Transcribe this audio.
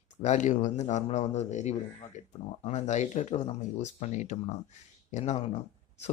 Value வந்து நார்மலாக வந்து ஒரு வேரியபிள் மூலமாக கெட் பண்ணுவோம். ஆனால் இந்த ஐட்ரேட்டர் நம்ம யூஸ் பண்ணிட்டோம்னா என்ன ஆகும்னா, ஸோ.